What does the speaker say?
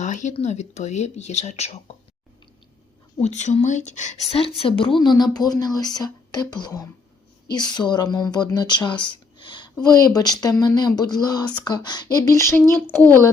Лагідно відповів їжачок. У цю мить серце Бруно наповнилося теплом і соромом водночас. Вибачте мене, будь ласка, я більше ніколи.